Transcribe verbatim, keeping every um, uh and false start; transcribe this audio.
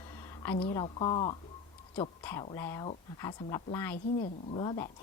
อันนี้เราก็ จบแถวแล้วนะคะสำหรับลายที่หนึ่งหรือว่าแบบ